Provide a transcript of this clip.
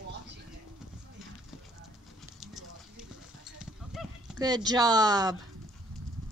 Good job.